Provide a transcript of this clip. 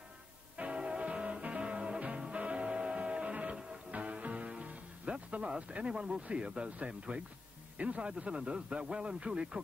That's the last anyone will see of those same twigs. Inside the cylinders, they're well and truly cooked.